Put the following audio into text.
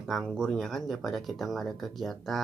Nganggurnya kan, daripada kita nggak ada kegiatan.